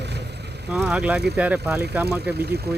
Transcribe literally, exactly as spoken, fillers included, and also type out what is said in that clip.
આગ લાગી ત્યારે પાલિકામાં કે બીજી કોઈ?